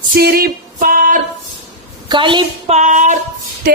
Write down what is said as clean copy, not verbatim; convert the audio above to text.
சிரிப்பார் களிப்பார்.